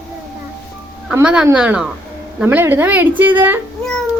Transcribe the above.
അമ്മ തന്നാണോ? നമ്മൾ എവിടുന്നാ മേടിച്ചത്?